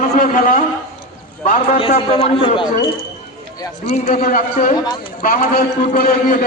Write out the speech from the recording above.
খেলা বারবার তা প্রমাণিত হচ্ছে। দিন যত যাচ্ছে বাংলাদেশ ফুটবলে এগিয়ে।